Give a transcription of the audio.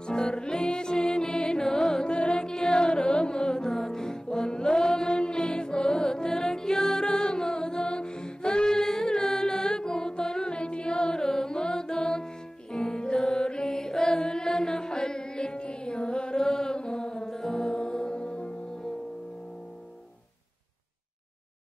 صار لي سنين ناطرك يا رمضان، والله مني فاطرك يا رمضان، هالليلة لك وطلت يا رمضان، في داري أهلا حلت يا رمضان.